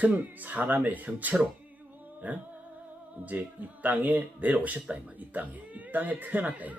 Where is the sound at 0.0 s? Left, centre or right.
Right.